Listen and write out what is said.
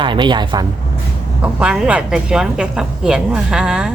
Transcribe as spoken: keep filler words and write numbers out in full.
ได้ไหมยายฝัน ก็ฝันว่าแต่ชวนแกขับเขียนมาหา